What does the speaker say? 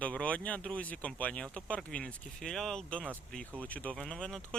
Доброго дня, друзі! Компанія «Автопарк», Вінницький філіал. До нас приїхало чудове нове надходження.